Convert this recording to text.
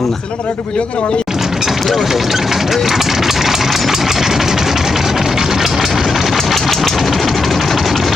ছেলেটার একটু ভিডিও করে।